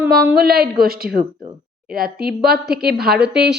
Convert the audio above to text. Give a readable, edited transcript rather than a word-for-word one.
Mongoloid গোষ্ঠীভুক্ত। এরা তিব্বত থেকে ভারতে।